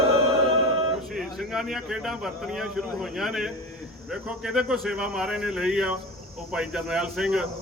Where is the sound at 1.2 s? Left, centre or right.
Centre.